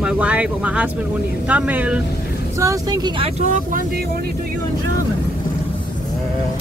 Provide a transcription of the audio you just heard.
My wife or my husband only in Tamil. So I was thinking I talk one day only to you in German.